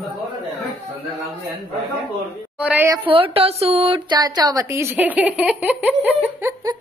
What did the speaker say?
हो रहा है फोटो शूट चाचा भतीजे के।